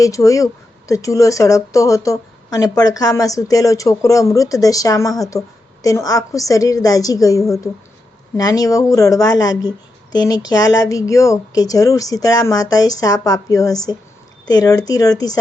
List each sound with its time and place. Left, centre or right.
0.0 s speech: centre